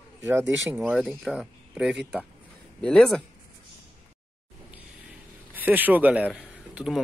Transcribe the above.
Já deixa em ordem pra evitar. Beleza? Fechou, galera. Tudo